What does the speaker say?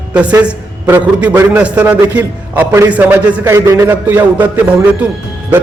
तसेच प्रकृती बरी नसताना देखील आपणही समाजाचे काही देणे लागतो या उदात्त भावनेतून.